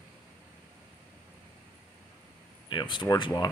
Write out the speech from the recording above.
You have storage lock.